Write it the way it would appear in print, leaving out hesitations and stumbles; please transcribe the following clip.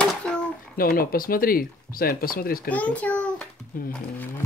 No, посмотри, Зайн, посмотри, скажи. Угу.